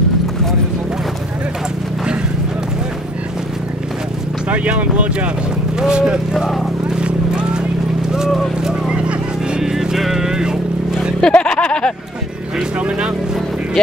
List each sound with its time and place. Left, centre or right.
4.6 s speech: right
5.8 s speech: centre
7.0 s vehicle: centre
8.6 s vehicle: centre
11.1 s a sound: centre